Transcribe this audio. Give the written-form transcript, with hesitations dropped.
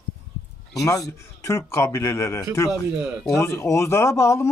Bunlar Türk kabileleri. Türk kabileleri. Oğuzlara bağlı mı?